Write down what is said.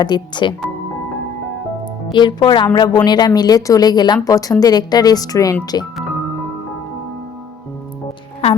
দিচ্ছে। এরপর আমরা বোনেরা মিলে চলে গেলাম পছন্দের একটা রেস্টুরেন্টে।